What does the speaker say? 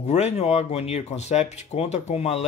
O Grand Wagoneer Concept conta com uma